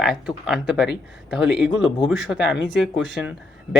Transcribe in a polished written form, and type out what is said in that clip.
আয়ত্ত আনতে পারি, তাহলে এগুলো ভবিষ্যতে আমি যে কোয়েশ্চেন।